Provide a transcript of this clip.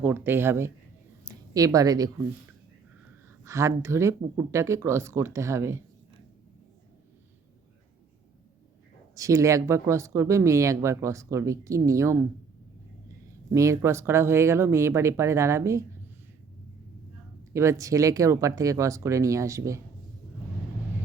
করতেই হবে। এবারে দেখুন, হাত ধরে পুকুরটাকে ক্রস করতে হবে। ছেলে একবার ক্রস করবে, মেয়ে একবার ক্রস করবে, কি নিয়ম! মেয়ের ক্রস করা হয়ে গেল, মেয়ে এবার এপারে দাঁড়াবে, এবার ছেলেকে ওপার থেকে ক্রস করে নিয়ে আসবে।